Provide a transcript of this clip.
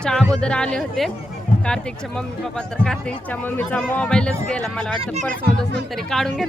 अगोदर आले होते कार्तिकच्या मम्मी पप्पा, तर कार्तिकच्या मम्मीचा मोबाईलच गेला. मला वाटतं पर्समधून कोणतरी काढून घेतला.